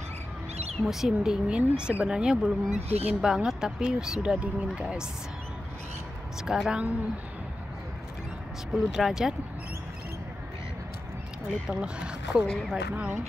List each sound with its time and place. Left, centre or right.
0.8 s speech: centre
6.4 s speech: centre
8.7 s speech: centre
11.7 s speech: centre
12.4 s speech: centre
12.9 s speech: right